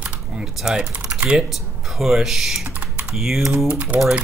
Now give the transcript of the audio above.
I'm going to type git push u